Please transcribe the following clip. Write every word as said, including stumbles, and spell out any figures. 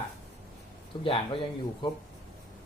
ทุกอย่างก็ยังอยู่ครบ